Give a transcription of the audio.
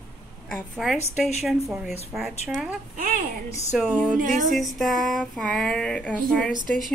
A fire station for his fire truck. And so this is the fire station.